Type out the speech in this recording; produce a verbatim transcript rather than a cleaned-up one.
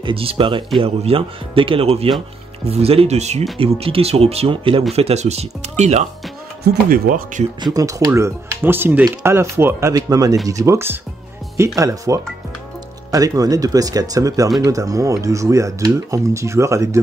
Elle disparaît et elle revient. Dès qu'elle revient, vous allez dessus et vous cliquez sur options et là vous faites associer. Et là, vous pouvez voir que je contrôle mon Steam Deck à la fois avec ma manette Xbox et à la fois avec ma manette de P S quatre. Ça me permet notamment de jouer à deux en multijoueur avec deux.